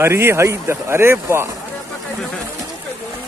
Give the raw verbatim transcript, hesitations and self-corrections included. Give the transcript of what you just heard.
अरे हई, अरे बा।